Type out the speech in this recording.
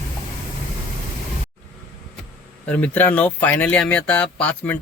तर मित्रांनो, फायनली आम्ही आता 5 मिनिटं.